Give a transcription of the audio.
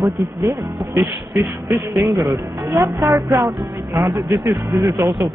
What is this? Fish fingers. You have sauerkraut over there. This is also.